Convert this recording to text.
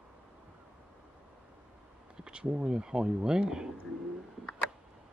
Victoria Highway.